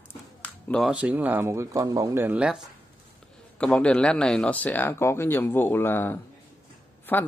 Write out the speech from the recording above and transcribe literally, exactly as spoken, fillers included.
Đó chính là một cái con bóng đèn led. Cái bóng đèn led này nó sẽ có cái nhiệm vụ là phát.